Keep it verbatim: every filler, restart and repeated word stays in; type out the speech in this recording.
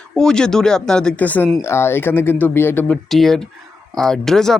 ওই যে দূরে আপনারা দেখতেছেন, এখানে কিন্তু বিআইডব্লিউটিএ এর ড্রেজার।